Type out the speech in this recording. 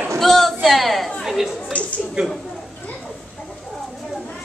Dulces. Go.